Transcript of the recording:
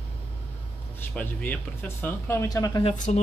Como vocês podem ver, processando. Provavelmente a máquina já funcionou.